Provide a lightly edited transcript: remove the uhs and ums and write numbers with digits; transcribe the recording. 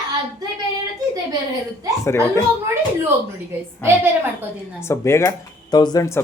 ಅದೇ ಬೇರೆ ಇರುತ್ತೆ, ಇದೇ ಬೇರೆ ಇರುತ್ತೆ. ಸರಿ, ಅಲ್ಲೂ ಹೋಗಿ ನೋಡಿ, ಇಲ್ಲೂ ಹೋಗಿ ನೋಡಿ ಗೈಸ್. ಬೇರೆ ಬೇರೆ ಮಾಡ್ಕೋತೀನಿ ನಾನು. ಸೊ ಬೇಗ 1000.